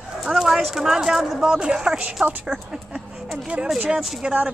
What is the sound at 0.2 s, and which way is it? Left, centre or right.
Speech, centre.